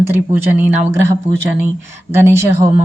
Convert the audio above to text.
పూజని, నవగ్రహ పూజని, గణేష హోమం.